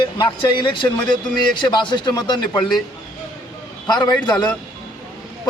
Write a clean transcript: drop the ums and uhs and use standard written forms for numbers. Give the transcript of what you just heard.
मागच्या इलेक्शनमध्ये तुम्ही 162 मतांनी पडले, फार वाईट झालं.